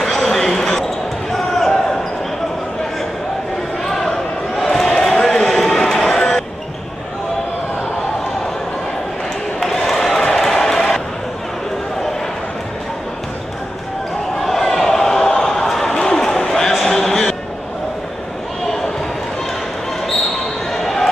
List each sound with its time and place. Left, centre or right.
0.0 s basketball bounce: centre
3.8 s basketball bounce: centre
4.6 s a sound: centre
9.6 s basketball bounce: centre
14.4 s a sound: centre
20.7 s basketball bounce: centre